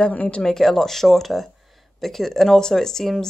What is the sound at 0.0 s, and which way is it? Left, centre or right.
Speech, left.